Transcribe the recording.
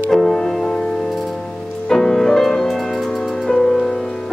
(no speech)